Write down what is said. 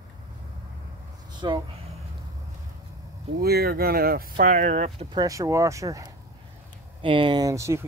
So we're gonna fire up the pressure washer and see if we